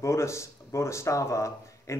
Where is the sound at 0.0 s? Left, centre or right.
Left.